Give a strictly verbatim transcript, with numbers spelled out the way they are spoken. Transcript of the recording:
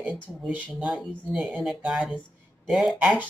Intuition, not using their inner guidance. They're actually